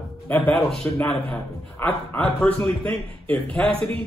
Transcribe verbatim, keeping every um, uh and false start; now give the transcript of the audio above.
That battle should not have happened. I, I personally think if Cassidy